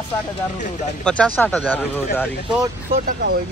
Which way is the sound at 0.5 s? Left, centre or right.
Left.